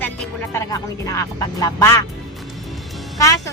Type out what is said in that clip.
Isang linggo na talaga ako hindi nakakapaglaba. Kaso,